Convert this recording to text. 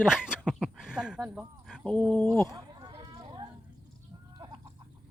สั้นสั้นบ่ โอ้